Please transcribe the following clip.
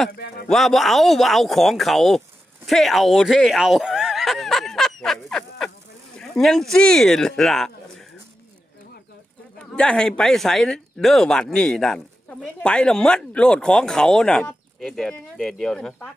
ว่าบ่เอา บ่เอาของเขา เทเอา เทเอา ยังซี่ล่ะ อย่าให้ไปไสเด้อวัดนี้นั่น ไปแล้วหมดโลดของเขาน่ะ เอ๊ะ แดดเดียวนะ